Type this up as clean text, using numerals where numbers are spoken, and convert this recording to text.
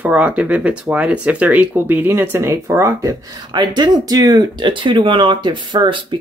Octave if it's wide. If they're equal beading, it's an 8/4 octave. I didn't do a 2-to-1 octave first.